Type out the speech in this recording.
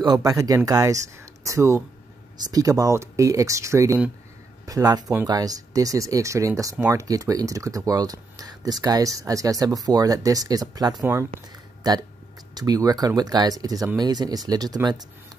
We are back again, guys, to speak about AXTrading platform, guys. This is AXTrading, the smart gateway into the crypto world. This, guys, as I said before, that this is a platform that to be reckoned with, guys. It is amazing, it's legitimate.